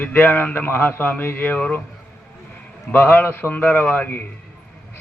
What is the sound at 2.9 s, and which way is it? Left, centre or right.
Speech, left.